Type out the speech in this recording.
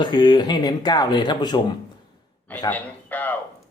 ก็คือให้เน้น9เลยท่านผู้ชม นะครับ ให้เน้น9